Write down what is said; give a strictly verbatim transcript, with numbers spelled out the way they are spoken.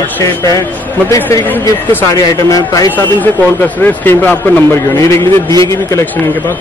Shape है, मतलब इस तरीके से गिफ्ट के सारे आइटम है। प्राइस आप इनसे कॉल कर सकते हैं, स्क्रीन पर आपको नंबर क्यों नहीं। देख लीजिए दिए की भी कलेक्शन है इनके पास।